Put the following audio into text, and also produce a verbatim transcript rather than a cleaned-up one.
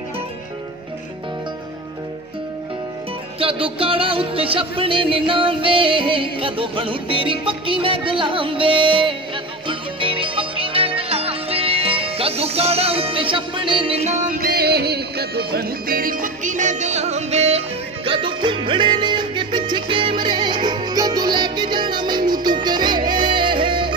کدوں کاڑھا اتے چھپنے نیں نام وے، کدوں بنو تیری پکی میں غلام وے، کدوں بنو تیری پکی میں غلام وے۔ کدوں کاڑھا اتے چھپنے نیں نام وے، کدوں بنو تیری پکی میں غلام وے۔ کدوں گھمنے نیں اگے پچھے کیمرے، کدوں لے کے جانا مینوں توں کرے۔